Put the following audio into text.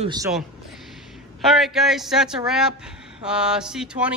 So, all right, guys, that's a wrap. C20